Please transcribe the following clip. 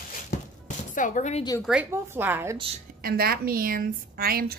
So we're going to do Great Wolf Lodge, and that means I am